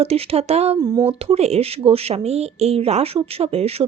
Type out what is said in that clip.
প্রতিষ্ঠাতা মথুরেশ গোস্বামী এই রাস উৎসবের।